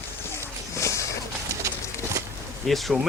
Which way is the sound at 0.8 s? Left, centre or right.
Left.